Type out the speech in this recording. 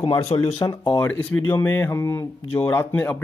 Kumar solution. और इस video में हम जो रात में अपडेट।